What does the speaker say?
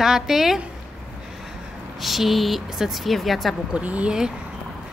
Și să-ți fie viața bucurie.